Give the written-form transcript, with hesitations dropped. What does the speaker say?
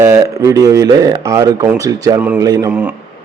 வீடியோவிலே 6 council சேர்மன்களை நம்